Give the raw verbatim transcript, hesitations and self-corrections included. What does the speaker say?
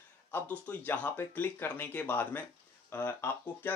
अब दोस्तों यहाँ पे क्लिक करने के बाद में आपको क्या